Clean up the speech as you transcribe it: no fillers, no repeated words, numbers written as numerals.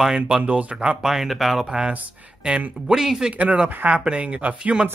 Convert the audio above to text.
Buying bundles, they're not buying the battle pass. And what do you think ended up happening a few months